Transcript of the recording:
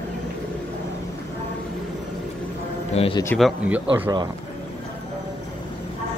现在是7分，5月22号。